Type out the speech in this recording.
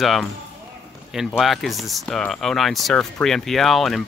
In black is this 09 Surf pre-NPL, and in